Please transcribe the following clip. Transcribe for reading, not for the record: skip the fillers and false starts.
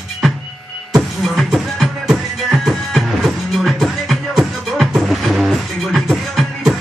Mami chula, no le pare nada, no le pare que yo ando con. Tengo el dinero ready.